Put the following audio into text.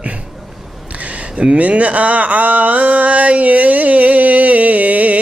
من أعاين.